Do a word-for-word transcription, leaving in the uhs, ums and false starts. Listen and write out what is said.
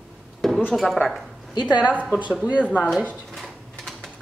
Grusza zabraknie. I teraz potrzebuję znaleźć